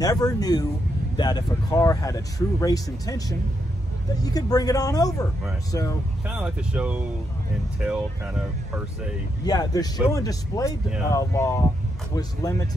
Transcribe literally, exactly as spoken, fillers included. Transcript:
Never knew that if a car had a true race intention, that you could bring it on over. Right. So kind of like the show and tell kind of per se. Yeah, the show But, and display yeah. uh, law was limited.